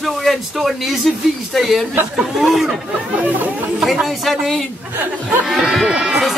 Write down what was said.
Slog jeg en stor nissefis derhjemme i stuen. Kender I sådan en? Så.